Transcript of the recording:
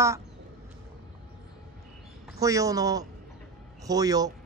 紅葉の紅葉。